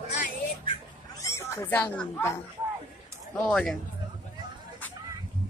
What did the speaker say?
Coisa linda. Olha.